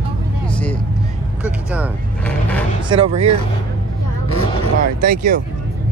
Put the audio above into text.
You see it. Cookie time. You sit over here? All right, thank you.